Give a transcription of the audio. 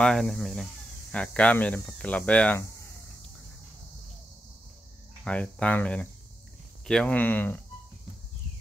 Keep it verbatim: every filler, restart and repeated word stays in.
Imágenes, miren. Acá, miren, para que las vean. Ahí están, miren. Aquí es un...